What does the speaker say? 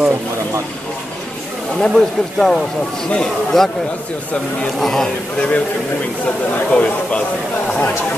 Moram maknuti. A ne bu iskrcavao sad? Ne, Dakle? Gasio sam jer mi je preveliki moving sad da na to još pazim. Aha.